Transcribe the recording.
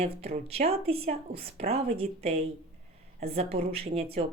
Не втручатися у справи дітей. За порушення цього